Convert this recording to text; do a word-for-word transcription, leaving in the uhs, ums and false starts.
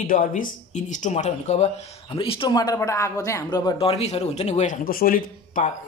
Debris in storm water भनेको अब हाम्रो स्टोम वाटरबाट आएको चाहिँ हाम्रो अब डेब्रिसहरू हुन्छ नि, वेस्ट भनेको सोलिड पा।